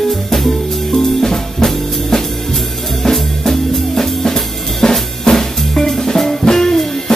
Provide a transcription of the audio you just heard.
(no speech)